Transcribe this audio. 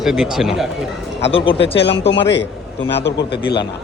দিচ্ছে না। আদর করতে চাইলাম তোমারে, তুমি আদর করতে দিলা না।